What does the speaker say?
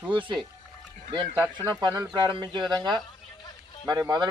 చూసి దీన్ని తక్షణం పనులు ప్రారంభించే విధంగా మరి మొదలు.